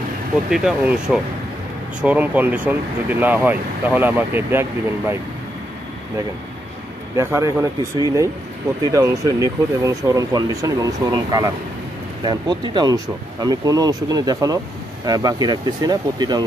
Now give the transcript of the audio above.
প্রতিটা অংশ showroom condition যদি না হয় তাহলে আমাকে ব্যাক দিবেন বাইক। দেখেন, দেখার এখানে কিছুই নেই, প্রতিটা অংশ নিখুঁত এবং শোরুম কন্ডিশন এবং শোরুম কালার। দেখেন প্রতিটা অংশ, আমি কোনো অংশ কিন্তু দেখানো বাকি রাখতেছি না, প্রতিটা অংশ।